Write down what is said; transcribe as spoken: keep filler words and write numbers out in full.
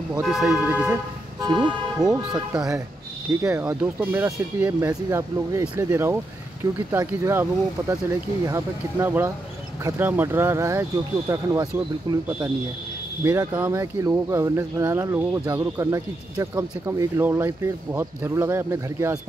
बहुत ही सही तरीके से शुरू हो सकता है, ठीक है। और दोस्तों मेरा सिर्फ ये मैसेज आप लोगों के इसलिए दे रहा हूँ क्योंकि ताकि जो है आप लोगों को पता चले कि यहाँ पर कितना बड़ा खतरा मंडरा रहा है, जो कि उत्तराखंड वासियों को बिल्कुल भी पता नहीं है। मेरा काम है कि लोगों को अवेयरनेस बनाना, लोगों को जागरूक करना कि जब कम से कम एक लॉन्ग लाइफ पे बहुत ज़रूर लगाए अपने घर के आसपास।